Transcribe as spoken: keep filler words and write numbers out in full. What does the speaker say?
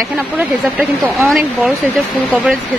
দেখেন আপনারা, হেজাবটা কিন্তু অনেক বড় সাইজের ফুল কভারেজ।